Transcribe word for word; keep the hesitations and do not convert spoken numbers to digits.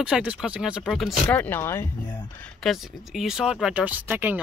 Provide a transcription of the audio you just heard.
Looks like this crossing has a broken skirt now. Yeah. Because you saw it right there sticking.